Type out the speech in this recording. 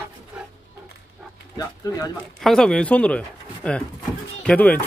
야, 저기 하지 마. 항상 왼손으로요. 예. 걔도 왼쪽.